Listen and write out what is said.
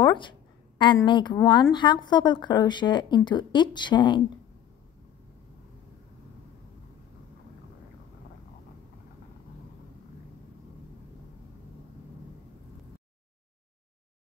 Work and make 1 half double crochet into each chain.